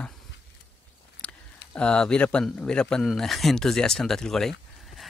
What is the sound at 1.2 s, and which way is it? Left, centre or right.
Speech, centre.